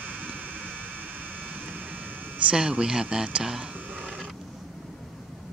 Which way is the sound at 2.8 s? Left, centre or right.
Centre.